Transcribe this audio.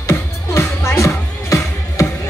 裤子摆好。